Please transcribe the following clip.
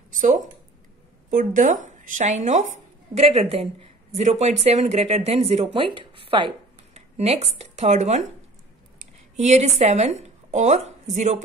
So put the sign of greater than, 0.7 greater than 0.5. Next, third one, here is 7 or 0.